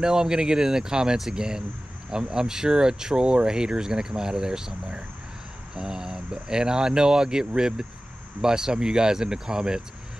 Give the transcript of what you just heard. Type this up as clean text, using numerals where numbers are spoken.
Know I'm going to get it in the comments again. I'm sure a troll or a hater is going to come out of there somewhere. And I know I'll get ribbed by some of you guys in the comments.